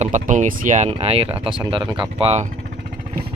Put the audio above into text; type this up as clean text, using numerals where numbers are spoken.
Tempat pengisian air atau sandaran kapal.